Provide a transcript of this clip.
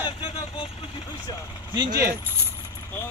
Zaten koptu diyorsun ya. Zincir.